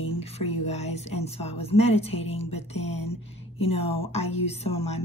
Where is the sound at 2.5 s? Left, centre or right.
Left.